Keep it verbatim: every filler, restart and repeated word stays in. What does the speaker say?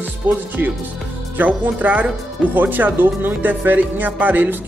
Dispositivos. Já ao contrário, o roteador não interfere em aparelhos.